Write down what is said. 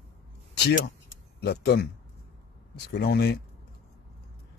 Tire la tonne. Parce que là, on est.